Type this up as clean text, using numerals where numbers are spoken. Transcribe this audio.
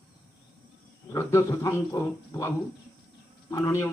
শ্রদ্ধেয় সুশাঙ্ক বাবু, মাননীয়।